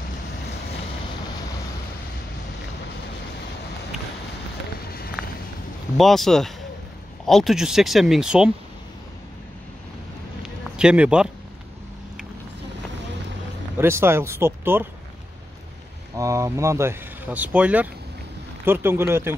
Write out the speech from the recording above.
Баасы 680 миң сом. Кеми бар. Рестайл стоптор. Мынандай спойлер. Төрт дөңгөлөгү тең.